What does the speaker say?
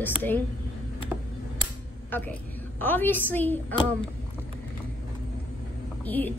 This thing. Okay, obviously,